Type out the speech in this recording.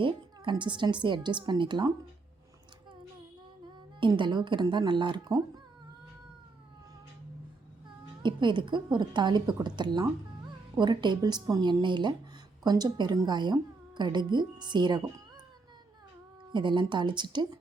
Consistency adjust பண்ணிக்கலாம். இந்த அளவுக்கு இருந்தால் நல்லாயிருக்கும். இப்போ இதுக்கு ஒரு தாளிப்பு கொடுத்துடலாம். 1 டேபிள் ஸ்பூன் எண்ணெயில் கொஞ்சம் பெருங்காயம், கடுகு, சீரகம் இதெல்லாம் தாளிச்சிட்டு.